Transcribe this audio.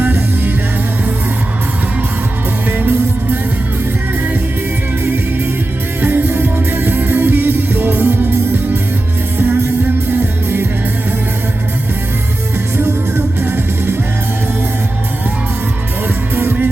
바랍니다. 알고 보면 깊고 자상한 남자랍니다. 솔로 바랍니다.